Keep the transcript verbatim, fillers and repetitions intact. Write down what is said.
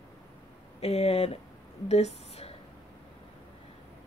And this